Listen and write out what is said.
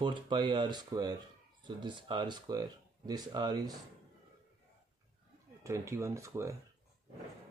Fourth pi r square. So this r square, this r is 21 square.